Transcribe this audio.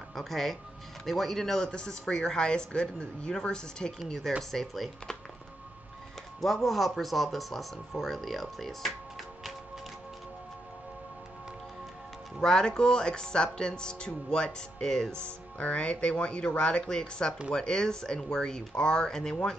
Okay? They want you to know that this is for your highest good and the universe is taking you there safely. What will help resolve this lesson for Leo, please? Radical acceptance to what is. All right? They want you to radically accept what is and where you are, and they want